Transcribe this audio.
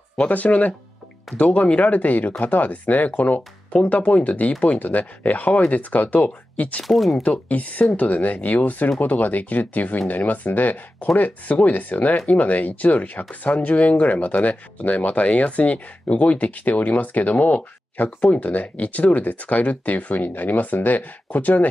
私のね、動画見られている方はですね、このポンタポイント、D ポイントね、ハワイで使うと1ポイント1セントでね、利用することができるっていう風になりますんで、これすごいですよね。今ね、1ドル130円ぐらいまたね、また円安に動いてきておりますけども、100ポイントね、1ドルで使えるっていう風になりますんで、こちらね、